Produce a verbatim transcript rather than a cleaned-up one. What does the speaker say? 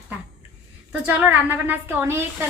তো চলো রান্নাবান্না আজকে অনেকটা।